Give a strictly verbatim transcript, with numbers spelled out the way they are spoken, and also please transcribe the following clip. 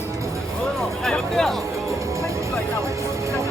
야, 역대야.